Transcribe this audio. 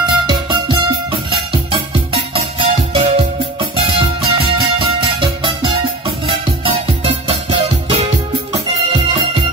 (no speech)